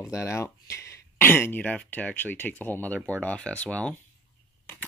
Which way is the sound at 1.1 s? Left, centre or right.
Left.